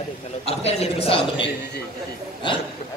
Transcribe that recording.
Apakah yang lebih besar untuk X? Ha?